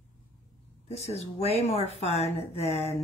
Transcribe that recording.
This is way more fun than